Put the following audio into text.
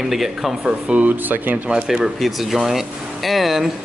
To get comfort food, so I came to my favorite pizza joint, and